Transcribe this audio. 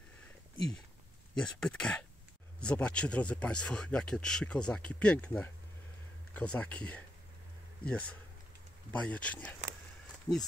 I jest pytkę. Zobaczcie, drodzy Państwo, jakie trzy kozaki. Piękne kozaki. Jest bajecznie. Nic.